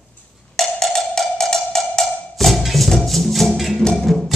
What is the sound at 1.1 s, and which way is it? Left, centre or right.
Music, centre.